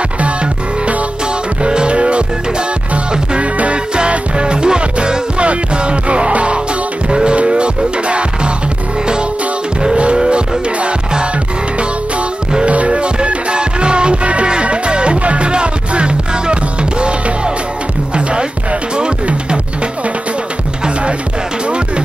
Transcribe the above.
Yeah, look at that. I see me jacking, what is what? Yeah, look at that. Yeah, look at that. Yeah, look at that. Hello, Wiki. Work it out, this nigga. I like that booty. I like that booty.